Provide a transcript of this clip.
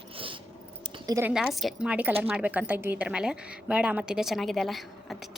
ಇದರಿಂದ ಸ್ಕೆಚ್ ಮಾಡಿ ಕಲರ್ ಮಾಡಬೇಕಂತ ಇದ್ವಿ ಇದ್ರ ಮೇಲೆ. ಬೇಡ, ಮತ್ತಿದೆ ಚೆನ್ನಾಗಿದೆ ಅಲ್ಲ, ಅದಕ್ಕೆ.